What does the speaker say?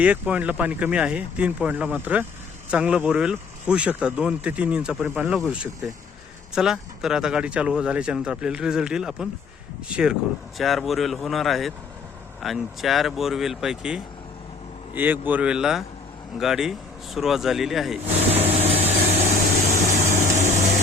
एक पॉईंटला पाणी कमी आहे, 3 पॉईंटला मात्र चांगलं बोरवेल होऊ शकतात. 2 ते 3 इंचापर्यंत पाणी लागू शकते. चला तर आता गाडी चालू झाल्याच्या नंतर आपल्याला रिझल्ट येईल, आपण शेअर करू. 4 बोरवेल होणार आहेत आणि 4 बोरवेलपैकी एक बोरवेलला गाडी सुरुवात झालेली आहे.